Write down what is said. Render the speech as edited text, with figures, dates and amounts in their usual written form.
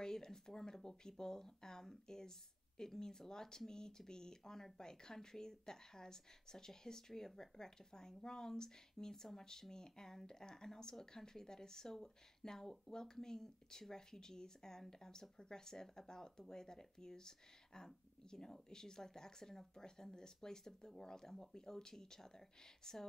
Brave and formidable people it means a lot to me to be honored by a country that has such a history of rectifying wrongs. It means so much to me, and also a country that is so now welcoming to refugees and so progressive about the way that it views issues like the accident of birth and the displaced of the world and what we owe to each other. So.